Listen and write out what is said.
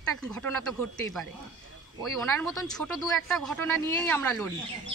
একটা ঘটনা তো ঘটতেই পারে, ওই ওনার মতন ছোট দু একটা ঘটনা নিয়েই আমরা লড়ি।